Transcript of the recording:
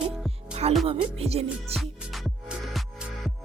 ভালোভাবে ভেজে নিচ্ছি।